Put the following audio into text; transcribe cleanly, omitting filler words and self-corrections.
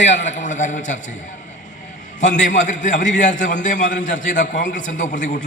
അടക്കമുള്ള കാര്യങ്ങൾ ചർച്ച ചെയ്യും. വന്ദേ മാതരത്തിൽ അവർ വിചാരിച്ച വന്ദേ മാതരം ചർച്ച ചെയ്താൽ കോൺഗ്രസ് എന്തോ പ്രതികൂട്ടിൽ.